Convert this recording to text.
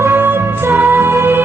ใจ